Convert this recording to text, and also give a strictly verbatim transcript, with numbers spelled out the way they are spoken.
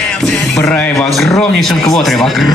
Брай в огромнейшем квотре, в огромнейшем.